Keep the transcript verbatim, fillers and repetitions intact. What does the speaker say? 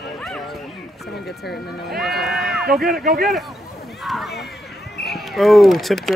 Someone gets hurt and then no one has Go get it, go get it. Oh, tipped.